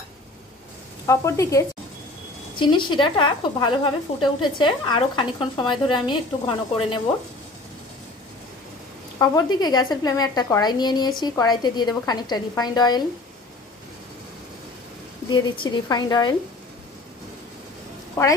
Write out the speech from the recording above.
অপরদিকে চিনির শিরাটা খুব ভালোভাবে ফুটে উঠেছে। আরও খানিকক্ষণ সময় ধরে আমি একটু ঘন করে নেব। অপরদিকে গ্যাসের ফ্লেমে একটা কড়াই নিয়ে নিয়েছি। কড়াইতে দিয়ে দেবো খানিকটা রিফাইন্ড অয়েল। দিয়ে দিচ্ছি রিফাইন্ড অয়েল। কড়াই।